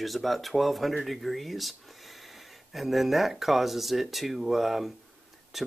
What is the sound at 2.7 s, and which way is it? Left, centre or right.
Speech, centre.